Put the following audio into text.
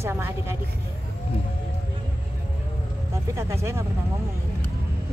Sama adik-adiknya. Tapi kakak saya nggak pernah ngomong gitu.